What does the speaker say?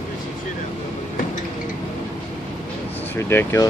This is ridiculous.